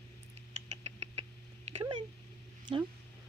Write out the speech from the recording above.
Come on. No?